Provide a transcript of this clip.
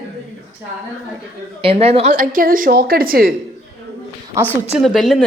എന്തായിരുന്നു? എനിക്കത് ഷോക്കടിച്ച് ആ സ്വിച്ച് ബെല്ലിന്ന്.